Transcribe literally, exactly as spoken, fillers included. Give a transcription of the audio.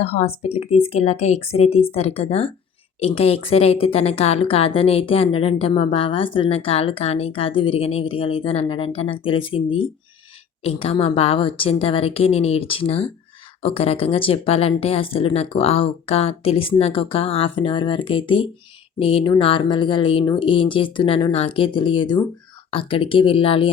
హాస్పిటల్కి తీసుకెళ్ళాక ఎక్స్రే తీస్తారు కదా, ఇంకా ఎక్స్రే అయితే తన కాలు కాదని అయితే అన్నాడంట మా బావ. అసలు నా కాలు కానే కాదు, విరగనే విరగలేదు అని అన్నాడంట. నాకు తెలిసింది. ఇంకా మా బావ వచ్చేంత వరకే నేను ఏడ్చిన. ఒక రకంగా చెప్పాలంటే అసలు నాకు ఆ ఒక్క తెలిసి నాకు ఒక half an hour వరకు అయితే నేను నార్మల్గా లేను, ఏం చేస్తున్నానో నాకే తెలియదు. అక్కడికే వెళ్ళాలి.